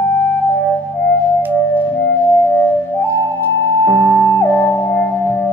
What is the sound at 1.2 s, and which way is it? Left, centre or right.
Music, left.